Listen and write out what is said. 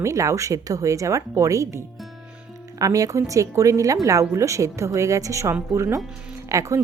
আমি লাউ সেদ্ধ হয়ে যাওয়ার পরেই দিই। আমি এখন চেক করে নিলাম লাউগুলো সেদ্ধ হয়ে গেছে সম্পূর্ণ। এখন।